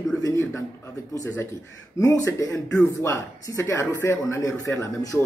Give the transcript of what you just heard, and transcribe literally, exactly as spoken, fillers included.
De revenir dans, avec tous ces acquis. Nous, c'était un devoir. Si c'était à refaire, on allait refaire la même chose.